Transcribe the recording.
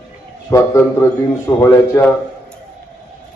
स्वातंत्र्य दिन सोहळ्याच्या.